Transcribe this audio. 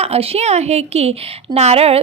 अशी आहे की नारळ.